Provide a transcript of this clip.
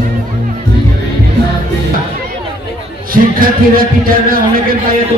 শিক্ষার্থীরা, টিচাররা অনেকের পায়ে।